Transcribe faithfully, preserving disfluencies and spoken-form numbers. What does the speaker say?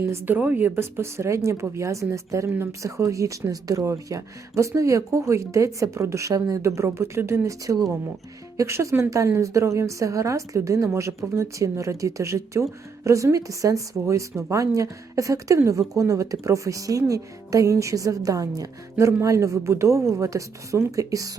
Здоров'я безпосередньо пов'язане з терміном психологічне здоров'я, в основі якого йдеться про душевний добробут людини в цілому. Якщо з ментальним здоров'ям все гаразд, людина може повноцінно радіти життю, розуміти сенс свого існування, ефективно виконувати професійні та інші завдання, нормально вибудовувати стосунки із